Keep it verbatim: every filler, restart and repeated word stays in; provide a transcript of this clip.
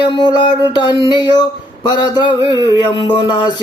ములాడుటన్నియు పరద్రవ్యంబునాశి.